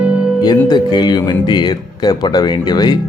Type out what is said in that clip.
எந்த கேள்வியுமின்றி ஏற்கப்பட வேண்டியவை.